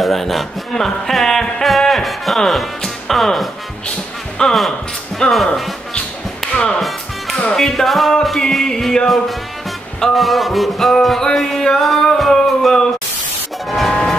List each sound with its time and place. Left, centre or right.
0.0 s music: centre
4.4 s speech: centre
6.5 s music: left
7.5 s music: centre